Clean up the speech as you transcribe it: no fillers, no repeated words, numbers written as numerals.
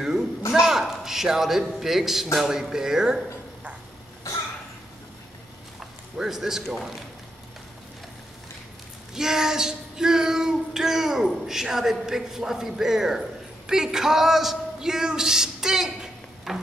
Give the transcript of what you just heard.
Not, shouted Big Smelly Bear. Where's this going? Yes, you do, shouted Big Fluffy Bear, because you stink.